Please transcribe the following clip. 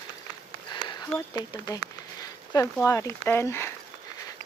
What day today? February 10.